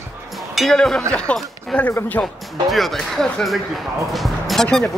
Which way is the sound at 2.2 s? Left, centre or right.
Left.